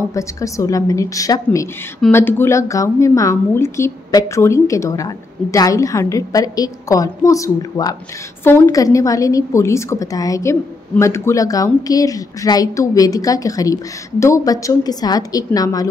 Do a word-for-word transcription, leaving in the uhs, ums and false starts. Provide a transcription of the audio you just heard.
बजकर सोलह मिनट शब में मदगुला गांव में मामूल की पेट्रोलिंग के दौरान डायल हंड्रेड पर एक कॉल मौसूल हुआ। फ़ोन करने वाले ने पुलिस को बताया कि मदगुला गांव के रायतू वेदिका के करीब दो बच्चों के साथ एक नामालूम।